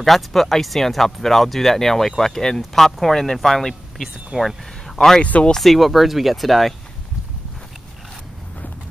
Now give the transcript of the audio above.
Forgot to put icing on top of it. I'll do that now way quick. And popcorn, and then finally piece of corn. All right, so we'll see what birds we get today.